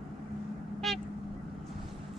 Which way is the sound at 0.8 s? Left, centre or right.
Centre.